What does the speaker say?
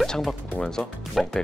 창밖 보면서 멍 때리.